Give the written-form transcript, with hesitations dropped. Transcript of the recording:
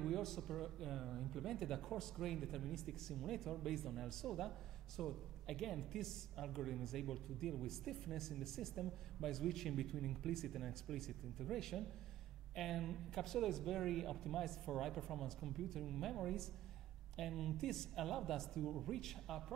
We also implemented a coarse-grained deterministic simulator based on LSODA. So again, this algorithm is able to deal with stiffness in the system by switching between implicit and explicit integration. And CapSODA is very optimized for high-performance computing memories, and this allowed us to reach a